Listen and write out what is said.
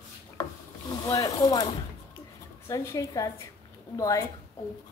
Voi kovan. Sen sheikkaat like.